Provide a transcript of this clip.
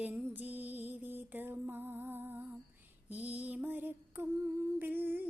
N ജീവിതമാം ഈ മരക്കൊമ്പിൽ.